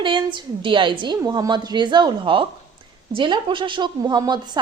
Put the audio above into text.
Range DIG Mohammad Rezaul Haque, জেলা প্রশাসক মোহাম্মদ।